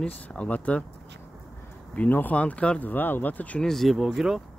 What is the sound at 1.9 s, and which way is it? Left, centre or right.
Speech, left.